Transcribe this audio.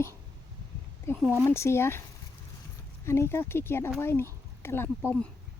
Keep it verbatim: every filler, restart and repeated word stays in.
แต่หัวมันเสีย อันนี้ก็ขี้เกียจเอาไว้นี่กระหล่ำปม